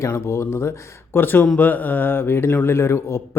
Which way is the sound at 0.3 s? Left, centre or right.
Left.